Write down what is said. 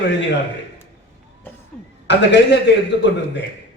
எழுதினார்கள். அந்த கடிதத்தை எடுத்துக்கொண்டிருந்தேன்.